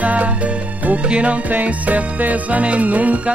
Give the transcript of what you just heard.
O que não tem certeza nem nunca.